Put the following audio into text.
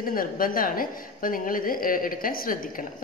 നിർബന്ധമാണ്. അപ്പോൾ നിങ്ങളിത് എടുക്കാൻ ശ്രദ്ധിക്കണം.